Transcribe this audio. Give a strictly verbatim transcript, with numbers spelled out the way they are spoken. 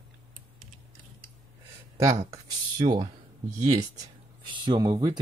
Так, все, есть. Все мы вытащили.